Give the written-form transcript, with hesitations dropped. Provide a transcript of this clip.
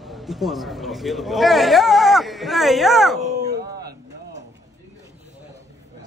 Hey, yo! Hey, yo!